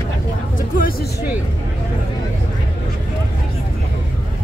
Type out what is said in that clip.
It's across the street.